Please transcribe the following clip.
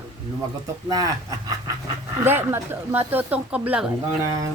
Lumagotok na. Hindi, matutungkob lang. Kung na.